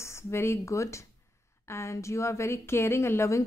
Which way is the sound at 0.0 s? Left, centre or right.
Left.